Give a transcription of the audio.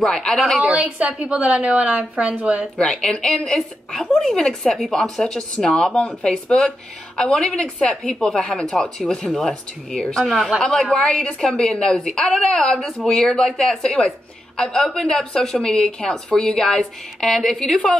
Right, I don't either. I only accept people that I know and I'm friends with. Right, and it's, I won't even accept people. I'm such a snob on Facebook. I won't even accept people if I haven't talked to you within the last 2 years. I'm not like that. I'm like, why are you just come being nosy? I don't know. I'm just weird like that. So anyways, I've opened up social media accounts for you guys, and if you do follow